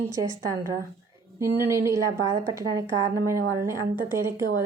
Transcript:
చేస్తాన్రా. నిన్ను నేను ఇలా బాధ పెట్టడానికి కారణమైన వాళ్ళని అంత తేలిగ్గా.